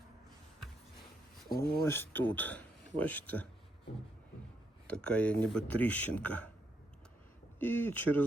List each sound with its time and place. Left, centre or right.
1.5 s speech: left
1.8 s speech: centre
4.9 s speech: centre
7.6 s speech: centre